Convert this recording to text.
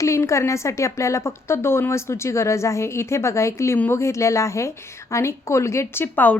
Clean करण्यासाठी आपल्याला फक्त दोन वस्तूची गरज आहे. इथे बघा, एक लिंबू घेतलेला आहे आणि कोलगेटची पावडर.